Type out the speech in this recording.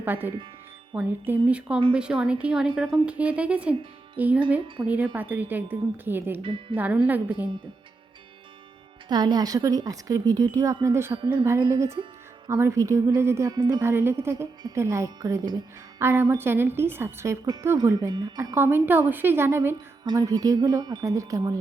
পাতুরি। পনির তো এমনি কম বেশি অনেকেই অনেক রকম খেয়ে দেখেছেন, এইভাবে পনিরের পাতুরিটা একদিন খেয়ে দেখবেন, দারুণ লাগবে কিন্তু। তাহলে আশা করি আজকের ভিডিওটিও আপনাদের সকলের ভালো লেগেছে। আমার ভিডিওগুলো যদি আপনাদের ভালো লেগে থাকে একটা লাইক করে দেবে, আর আমার চ্যানেলটি সাবস্ক্রাইব করতেও ভুলবেন না। আর কমেন্টে অবশ্যই জানাবেন আমার ভিডিওগুলো আপনাদের কেমন।